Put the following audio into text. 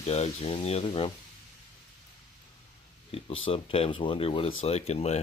Dogs are in the other room. People sometimes wonder what it's like in my